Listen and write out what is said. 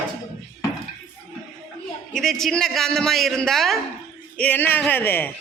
இதே சின்ன காந்தமாக இருந்தால் இது என்ன ஆகாது?